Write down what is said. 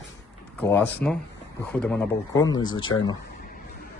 Класно. Виходимо на балкон, ну і, звичайно,